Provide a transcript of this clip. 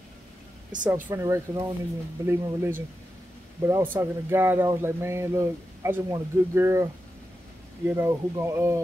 It sounds funny, right? Because I don't even believe in religion. But I was talking to God. I was like, man, look, I just want a good girl, you know, who gonna